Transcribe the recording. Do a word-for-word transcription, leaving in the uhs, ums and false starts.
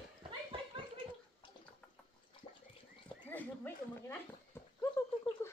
Mấy của mình cái này.